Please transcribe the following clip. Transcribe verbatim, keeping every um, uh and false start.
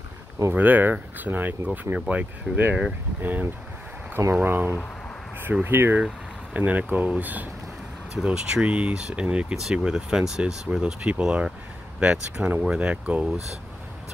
Over there. So now you can go from your bike through there and come around through here, and then it goes to those trees, and you can see where the fence is, where those people are. That's kind of where that goes.